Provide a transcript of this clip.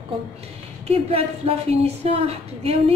كي بعد في la finition راح تلقاوني.